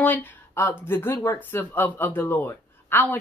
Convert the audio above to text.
The good works of the Lord. I want